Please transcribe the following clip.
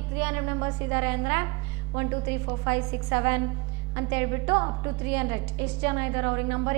300 members ಇದ್ದಾರೆ ಅಂದರೆ 1 2 3 4 5 6 7 ಅಂತ ಹೇಳ್ಬಿಟ್ಟು ಅಪ್ ಟು 300 ಎಷ್ಟು ಜನ ಇದ್ದಾರೆ ಅವ್ರಿಗೆ ನಂಬರ್.